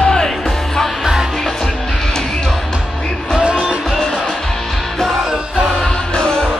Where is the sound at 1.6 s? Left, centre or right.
Left.